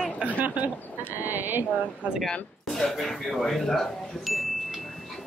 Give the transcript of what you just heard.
Hi. How's it going?